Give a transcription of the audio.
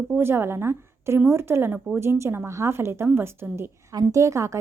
పూజ వలన త్రిమూర్తులను పూజించిన మహాఫలితం వస్తుంది. అంతేకాక.